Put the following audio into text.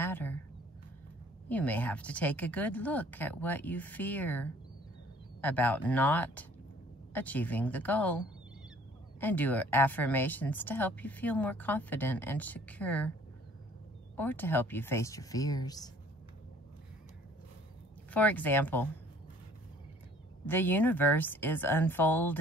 Matter. You may have to take a good look at what you fear about not achieving the goal and do affirmations to help you feel more confident and secure, or to help you face your fears. For example, the universe is unfolding.